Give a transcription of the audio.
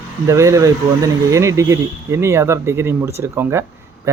இந்த வேலைவாய்ப்பு வந்து நீங்கள் any degree, any other degree முடிச்சிருக்கவங்க.